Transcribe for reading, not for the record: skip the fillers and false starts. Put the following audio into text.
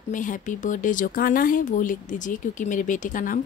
में happy birthday जो कान्हा है वो लिख दीजिए, क्योंकि मेरे बेटे का नाम।